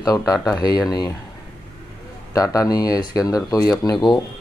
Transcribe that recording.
तो टाटा है या नहीं है, टाटा नहीं है इसके अंदर, तो ये अपने को।